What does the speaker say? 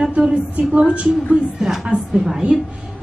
Температура стекла очень быстро остывает.